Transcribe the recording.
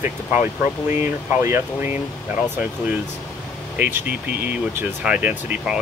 Stick to polypropylene or polyethylene. That also includes HDPE, which is high density